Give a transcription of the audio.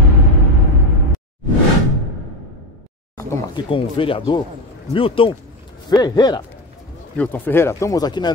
Estamos aqui com o vereador Milton Ferreira. Milton Ferreira, estamos aqui na